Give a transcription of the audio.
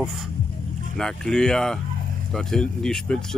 Naklua, dort hinten die Spitze.